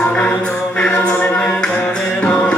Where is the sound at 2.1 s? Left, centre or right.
Centre.